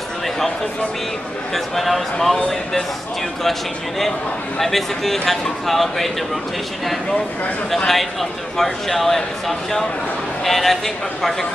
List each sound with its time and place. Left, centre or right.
1.5 s speech: centre
4.6 s speech: centre
7.7 s speech: centre